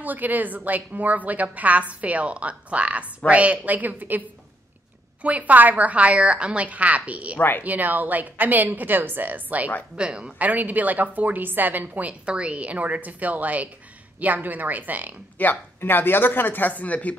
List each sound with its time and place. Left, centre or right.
0.0 s a woman's voice: right
5.2 s a woman's voice: right
7.3 s speech: left
7.6 s a woman's voice: right
9.9 s a woman's voice: centre
10.4 s a woman's voice: right
15.3 s a man's voice: left